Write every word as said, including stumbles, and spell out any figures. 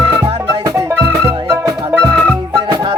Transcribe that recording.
বানাইছে তোমায়, আল্লাহ নিজের হাতে।